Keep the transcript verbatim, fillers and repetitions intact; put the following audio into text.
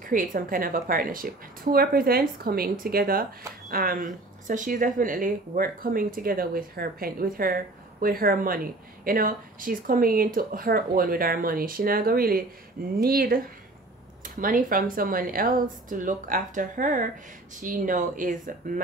Create some kind of a partnership. Two represents coming together. Um, so she's definitely work coming together with her pen, with her, with her money. You know, she's coming into her own with her money. She not gonna really need money from someone else to look after her. She now is.